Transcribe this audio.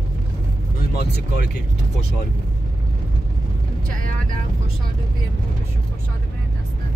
ما چه کاری کنیم تو خوشحال بود؟ چه عیالم خوشحال و بیم بشون خوشحال بیم دست.